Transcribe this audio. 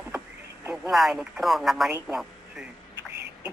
Que es la Electron, la amarilla. Sí. Y